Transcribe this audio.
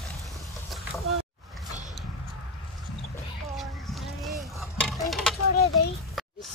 छोड़े दई।